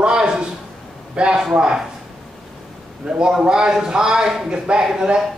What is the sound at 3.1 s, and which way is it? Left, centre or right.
A man's voice, centre.